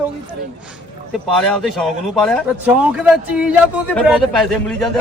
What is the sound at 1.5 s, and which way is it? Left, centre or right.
Speech, centre.